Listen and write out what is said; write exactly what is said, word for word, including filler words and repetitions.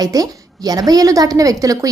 అయితే ఎనభై ఏళ్ళు దాటిన వ్యక్తులకు.